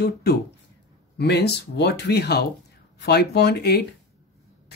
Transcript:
2 means what we have 5.8.